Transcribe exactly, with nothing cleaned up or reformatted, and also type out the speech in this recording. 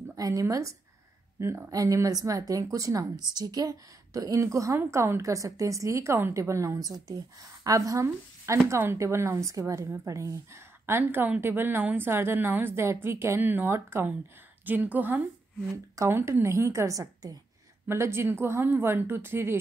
Animals animals में आते हैं कुछ नाउन्स, ठीक है। तो इनको हम काउंट कर सकते हैं, इसलिए काउंटेबल नाउन्स होती है। अब हम अनकाउंटेबल नाउन्स के बारे में पढ़ेंगे। Uncountable nouns are the nouns that we can not count, जिनको हम काउंट नहीं कर सकते, मतलब जिनको हम one two three.